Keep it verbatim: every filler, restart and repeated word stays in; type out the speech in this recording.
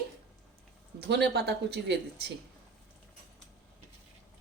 ধনে পাতা কুচি দিয়ে দিচ্ছি।